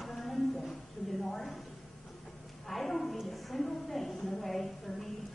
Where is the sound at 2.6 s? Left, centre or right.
Centre.